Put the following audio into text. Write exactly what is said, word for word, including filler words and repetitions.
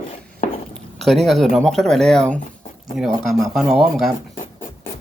คืนนี้ก็คือเรามอกเสร็จไปแล้ว นี่เราก็กลับมาพันมาอ้อมครับ